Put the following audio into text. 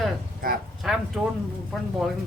ครับ 30เพิ่นบอก